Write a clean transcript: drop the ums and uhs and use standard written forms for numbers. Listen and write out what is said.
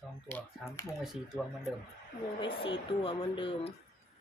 สองตัวสามวงไว้สี่ตัวเหมือนเดิม วงไว้สี่ตัวเหมือนเดิม